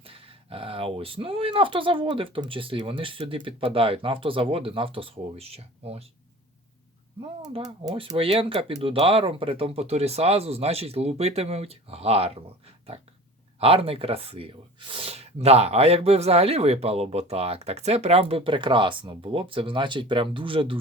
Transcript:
Ось. Ну і нафтозаводи в тому числі, вони ж сюди підпадають. Нафтозаводи, нафтосховища. Ось. Ну, да, ось воєнка під ударом, притом по Турісазу, значить, лупитимуть гарно. Так, гарно і красиво. Да, а якби взагалі випало б так, так це прям би прекрасно було б, це б значить прям дуже-дуже.